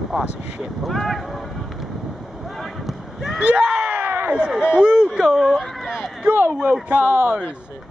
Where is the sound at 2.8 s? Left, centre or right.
Centre.